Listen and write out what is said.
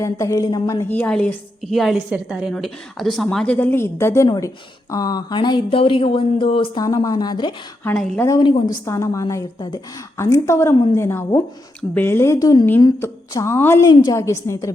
ಅಂತ ಹೇಳಿ ನಮ್ಮನ್ನು ಹೀಯಾಳಿಸಿರ್ತಾರೆ ನೋಡಿ. ಅದು ಸಮಾಜದಲ್ಲಿ ಇದ್ದದ್ದೇ ನೋಡಿ. ಹಣ ಇದ್ದವರಿಗೆ ಒಂದು ಸ್ಥಾನಮಾನ ಆದರೆ ಹಣ ಇಲ್ಲದವನಿಗೆ ಒಂದು ಸ್ಥಾನಮಾನ ಇರ್ತದೆ. ಅಂಥವರ ಮುಂದೆ ನಾವು ಬೆಳೆದು ನಿಂತು ಚಾಲೆಂಜಾಗಿ ಸ್ನೇಹಿತರೆ.